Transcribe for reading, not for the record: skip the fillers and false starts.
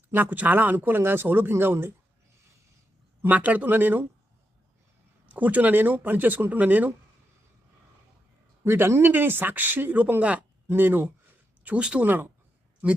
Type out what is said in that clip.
నాకు చాలా అనుకూలంగా, సౌలభ్యంగా ఉంది. మాట్లాడుతున్న నేను, కూర్చున్న నేను, పని చేసుకుంటున్న నేను, వీటన్నింటినీ సాక్షి రూపంగా నేను చూస్తూ ఉన్నాను. మీ.